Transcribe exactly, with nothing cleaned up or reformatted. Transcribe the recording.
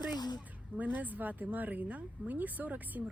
Привіт! Мене звати Марина, мені сорок сім.